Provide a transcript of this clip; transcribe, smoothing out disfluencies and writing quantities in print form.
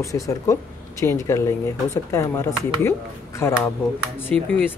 Processor को change कर लेंगे। हो सकता है हमारा CPU ख़राब हो। CPU इस